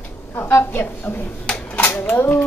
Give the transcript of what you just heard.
Oh, yep, okay. Reload.